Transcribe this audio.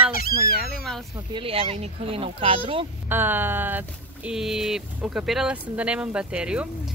Malo smo jeli, malo smo pili, evo i Nikolina u kadru. I ukapirala sam da nemam bateriju.